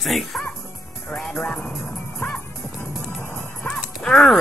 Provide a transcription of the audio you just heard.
Snake. Red rum.